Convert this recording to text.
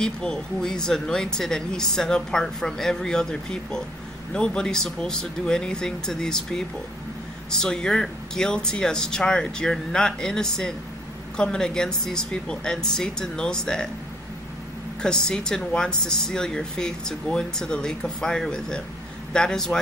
People who he's anointed and he's set apart from every other people. Nobody's supposed to do anything to these people. So you're guilty as charged. You're not innocent coming against these people, and Satan knows that. Because Satan wants to steal your faith to go into the lake of fire with him. That is why